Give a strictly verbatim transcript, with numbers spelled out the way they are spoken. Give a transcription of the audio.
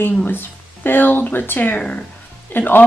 Was filled with terror, and all.